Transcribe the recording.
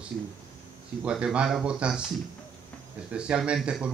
Si Guatemala vota sí, especialmente con